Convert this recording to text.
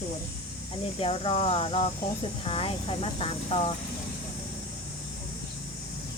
0อันนี้เดี๋ยวรอโค้งสุดท้ายค่อยมาตามต่อ